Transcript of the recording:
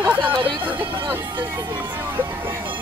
乗り移ってきそう。